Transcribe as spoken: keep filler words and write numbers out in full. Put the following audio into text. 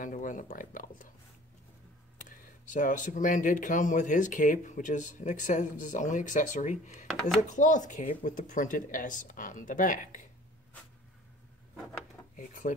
Underwear and the right belt. So Superman did come with his cape, which is an access- his only accessory, is a cloth cape with the printed S on the back. A clip.